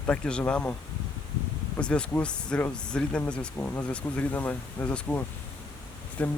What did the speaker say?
Так і живемо. По зв'язку з рідними, на зв'язку з рідними, на зв'язку з тим.